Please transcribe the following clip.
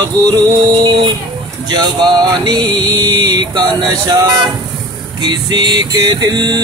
गुरूर जवानी का नशा किसी के दिल।